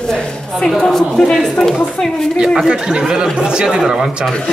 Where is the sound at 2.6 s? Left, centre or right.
Right.